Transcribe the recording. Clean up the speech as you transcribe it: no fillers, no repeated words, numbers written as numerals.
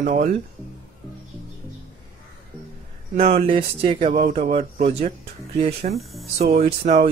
All. Now let's check about our project creation. So it's now